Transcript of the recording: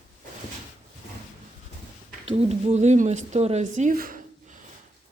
Тут були ми 100 разів.